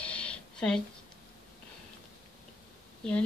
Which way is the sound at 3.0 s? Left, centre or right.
Centre.